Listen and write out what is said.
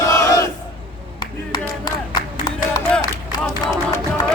Direne, direne kazanacağız.